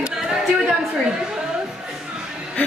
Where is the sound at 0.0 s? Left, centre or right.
Centre.